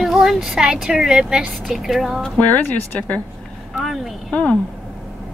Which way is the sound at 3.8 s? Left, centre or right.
Centre.